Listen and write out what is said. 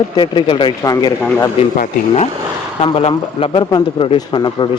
Theatrical rights வாங்கியிருக்காங்க அப்படின்னு பார்த்தீங்கன்னா, நம்ம லப்பர் பந்து ப்ரொடியூஸ் பண்ண.